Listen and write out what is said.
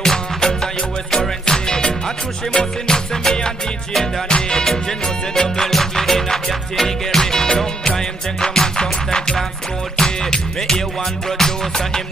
Want that a US currency. I true she must know say me a DJ Daddy. She know say double ugly in a category. Sometimes gentleman, sometimes class booty. Me hear one producer him.